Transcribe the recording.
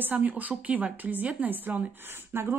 Sami oszukiwać, czyli z jednej strony na